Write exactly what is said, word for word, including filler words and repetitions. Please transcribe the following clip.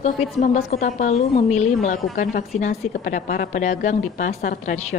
COVID sembilan belas Kota Palu memilih melakukan vaksinasi kepada para pedagang di pasar tradisional.